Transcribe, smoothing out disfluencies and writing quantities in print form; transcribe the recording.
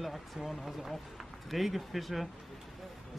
Aktion, also auch träge Fische.